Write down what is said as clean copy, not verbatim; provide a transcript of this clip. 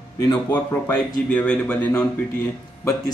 Reno 4 Pro 5G भी available है non PTA। 32।